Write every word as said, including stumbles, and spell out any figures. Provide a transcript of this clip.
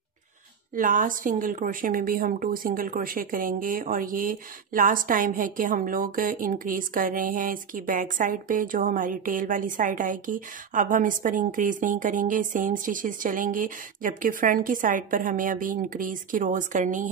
Last single crochet में भी हम to single crochet करेंगे और ये लास्ट टाइम है कि हम लोग इंक्रीज़ कर रहे हैं इसकी बैक साइड पे, जो हमारी टेल वाली साइड आएगी। अब हम इस पर इंक्रीज़ नहीं करेंगे, सेम स्टिचेस चलेंगे, जबकि फ्रंट की साइड पर हमें अभी इंक्रीज़ की रोज़ करनी है।